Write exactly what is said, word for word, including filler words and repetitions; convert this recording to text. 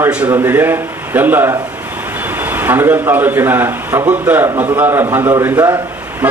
ಸಮಾವೇಶದೊಂದಿಗೆ ಎಲ್ಲ ಹಾನಗಲ್ ತಾಲೂಕಿನ ಪ್ರಬುದ್ಧ ಮತದಾರರ ಬಾಂಧವರಿಂದ.